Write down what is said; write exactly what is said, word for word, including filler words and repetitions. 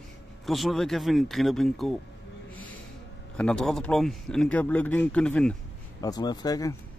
Ik was van de week even in de kringloopwinkel. Ga naar het Rattenplan en ik heb leuke dingen kunnen vinden. Laten we even kijken.